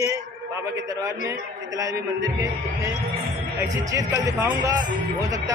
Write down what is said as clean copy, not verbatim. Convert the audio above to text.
बाबा के दरबार में शीतला देवी मंदिर के ऐसी चीज़ कल दिखाऊंगा, हो सकता।